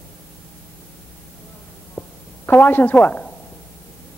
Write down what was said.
Colossians what?